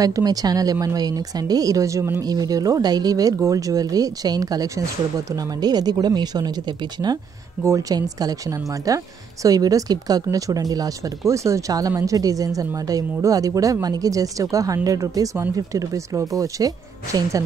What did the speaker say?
Back to my channel MNY Uniques అండి. ఈరోజు మనం ఈ వీడియోలో daily wear gold jewellery chain collections చూడబోతున్నామండి. అది కూడా మీషో నుంచి తెప్పించిన gold chains collection అనమాట. సో ఈ వీడియో స్కిప్ కాకుండా చూడండి లాస్ట్ వరకు. సో చాలా మంచి డిజైన్స్ అనమాట ఈ మూడు. అది కూడా మనకి జస్ట్ ఒక 100 రూపీస్ 150 రూపీస్ లోపు వచ్చే చైన్స్.